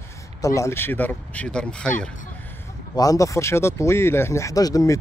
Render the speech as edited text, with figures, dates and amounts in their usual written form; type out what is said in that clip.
طلع لك شي دار مخير. وعندها فرشاده طويلة يعني 11 متر.